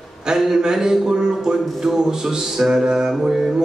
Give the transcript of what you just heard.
الملك القدوس السلام.